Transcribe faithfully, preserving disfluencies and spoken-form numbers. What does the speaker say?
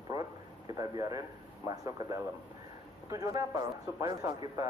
Perut kita biarin masuk ke dalam. Tujuannya apa? Supaya misal kita